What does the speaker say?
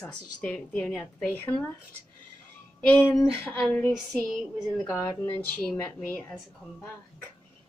Sausage, they only had the bacon left. And Lucy was in the garden and she met me as I come back.